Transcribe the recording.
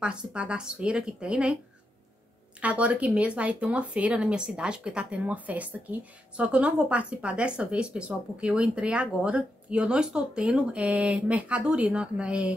Participar das feiras que tem, né? Agora que mês vai ter uma feira na minha cidade, porque tá tendo uma festa aqui. Só que eu não vou participar dessa vez, pessoal, porque eu entrei agora e eu não estou tendo mercadoria, né?